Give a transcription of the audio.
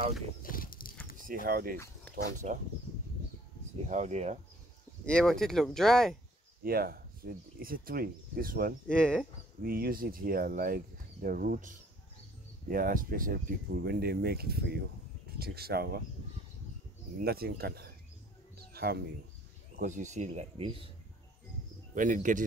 You see how the thorns are? See how they are? Yeah, but it look dry. Yeah, so it's a tree. This one. Yeah. We use it here like the roots. There are special people when they make it for you to take shower. Nothing can harm you because you see it like this. When it gets